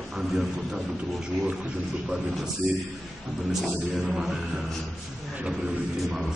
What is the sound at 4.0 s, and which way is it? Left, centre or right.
Speech, centre.